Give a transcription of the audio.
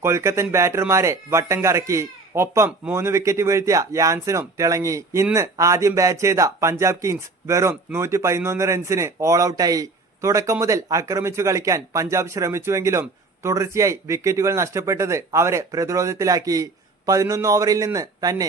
കൊൽക്കത്തൻ ബാറ്റർമാരെ വട്ടം കറക്കി. ഒപ്പം 3 വിക്കറ്റ് വീഴ്ത്തിയ യാൻസനും തിളങ്ങി. ഇന്ന് ആദ്യം ബാറ്റ് ചെയ്ത പഞ്ചാബ് കിങ്സ് വെറും 111 റൺസിന് ഓൾ ഔട്ടായി. തുടക്കം മുതൽ ആക്രമിച്ചു കളിക്കാൻ പഞ്ചാബ് ശ്രമിച്ചുവെങ്കിലും തുടർച്ചയായി വിക്കറ്റുകൾ നഷ്ടപ്പെട്ടത് അവരെ പ്രതിരോധത്തിലാക്കി. 11 ഓവറിൽ നിന്ന് തന്നെ